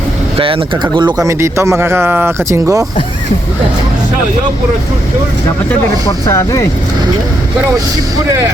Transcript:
Kaya nagkakagulo kami dito, mga kachinggo. Dapat yan i-report sa ano eh. 그리고 10분에.